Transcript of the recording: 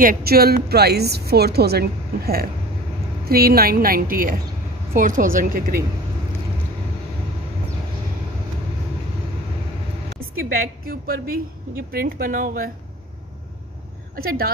Actual price 4000 है, 3990 है, 4000 के करीब। इसके बैक के ऊपर भी ये प्रिंट बना हुआ है। अच्छा,